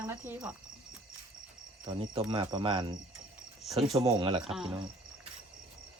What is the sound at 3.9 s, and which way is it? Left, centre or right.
Speech, centre.